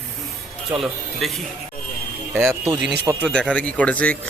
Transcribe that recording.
চলো দেখি। এত জিনিসপত্র দেখাদেখি করেছে।